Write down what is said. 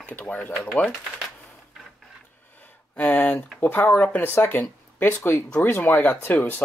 Get the wires out of the way. And we'll power it up in a second. Basically, the reason why I got two is so